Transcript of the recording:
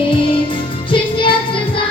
Чисті як сльоза.